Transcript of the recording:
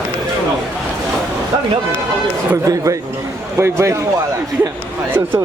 ပိတ်ပိတ်ပိတ်ပိတ်ပိတ်စုပ်စုပ်။